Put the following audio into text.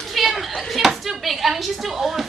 Kim's too big. I mean, she's too old.